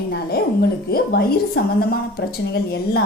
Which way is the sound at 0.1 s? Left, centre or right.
Left.